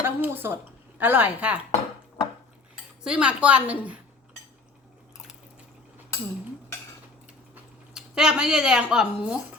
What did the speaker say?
ต้าหู้สด อร่อยค่ะ ซื้อมาก้อนหนึ่ง แซ่บไม่ได้แดงอ่อมหมู